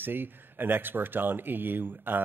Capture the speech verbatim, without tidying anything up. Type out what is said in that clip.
C, an expert on E U. Uh,